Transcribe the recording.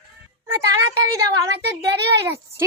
মা, তাড়াতাড়ি দাও, আমার তো দেরি হয়ে যাচ্ছে।